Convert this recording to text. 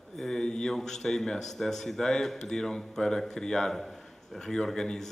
E eu gostei imenso dessa ideia, pediram-me para criar, reorganizar.